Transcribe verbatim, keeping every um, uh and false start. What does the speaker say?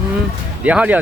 เดี๋ยวเฮาเลี้ยว